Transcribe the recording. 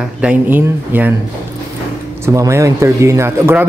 Dine-in. Yan. So mamaya interview natin. Oh, grabe.